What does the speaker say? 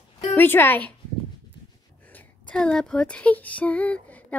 Retry. Teleportation.